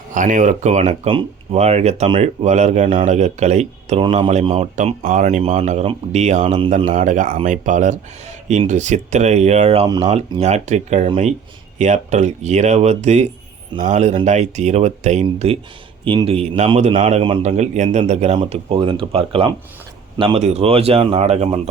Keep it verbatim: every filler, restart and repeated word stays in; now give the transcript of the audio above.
அனைவருக்கும் வணக்கம். வாழ்க தமிழ், வளர்க நாடகக்கலை. திருவண்ணாமலை மாவட்டம் ஆரணி மாநகரம் டி ஆனந்தன் நாடக அமைப்பாளர். இன்று சித்திரை ஏழாம் நாள் ஞாயிற்றுக்கிழமை, ஏப்ரல் இருபது நாலு ரெண்டாயிரத்தி இருபத்தைந்து. இன்று நமது நாடக மன்றங்கள் எந்தெந்த கிராமத்துக்கு போகுது என்று பார்க்கலாம். நமது ரோஜா நாடக மன்றம்.